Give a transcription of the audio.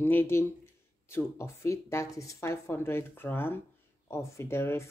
Needing 2 of it, that is 500 gram of Fidere